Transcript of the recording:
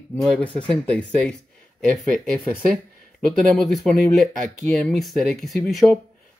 966 FFC. Lo tenemos disponible aquí en Mr. XCB Shop.